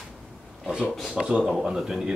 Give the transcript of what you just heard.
Also our under 28.